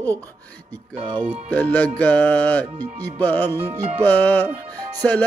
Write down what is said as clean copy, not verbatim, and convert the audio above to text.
Ikaw talaga ibang-iba sa